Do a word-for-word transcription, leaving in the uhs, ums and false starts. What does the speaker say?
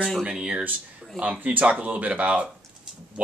For many years. Right. Um, can you talk a little bit about